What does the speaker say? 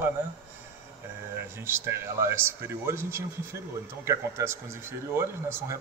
Né? Ela é superior, a gente é inferior. Então o que acontece com os inferiores, né, são